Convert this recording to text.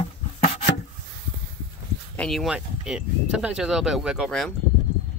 And you want it, sometimes there's a little bit of wiggle room.